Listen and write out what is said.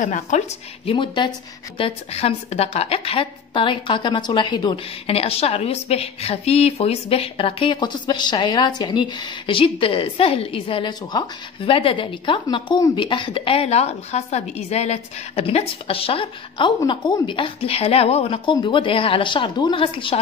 كما قلت لمدة 5 دقائق. هذه الطريقة كما تلاحظون يعني الشعر يصبح خفيف ويصبح رقيق وتصبح الشعيرات يعني جد سهل إزالتها. بعد ذلك نقوم بأخذ آلة الخاصة بإزالة بنتف الشعر، أو نقوم بأخذ الحلاوة ونقوم بوضعها على الشعر دون غسل الشعر.